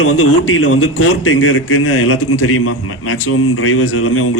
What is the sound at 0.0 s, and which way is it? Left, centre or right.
A man's voice, left.